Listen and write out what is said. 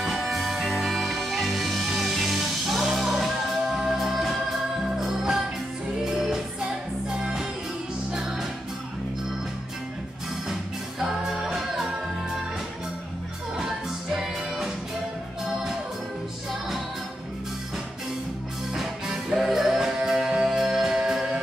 Oh, what a sweet sensation. Oh, what a strange emotion.